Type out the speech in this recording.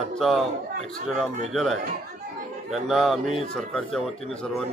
आजचा ॲक्सिडेंट हा मेजर आहे. त्यांना आम्ही सरकारच्या वतीने सर्वांनी.